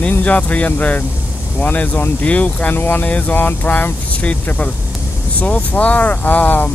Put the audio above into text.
Ninja 300, one is on Duke and one is on Triumph Street Triple. So far,